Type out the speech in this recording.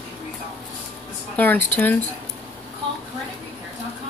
Lawrence Timmons.